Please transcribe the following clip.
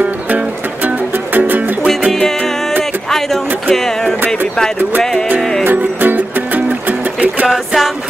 With the air like I don't care, baby, by the way. Because I'm